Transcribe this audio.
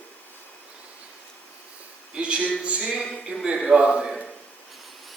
І ченці, і миряни.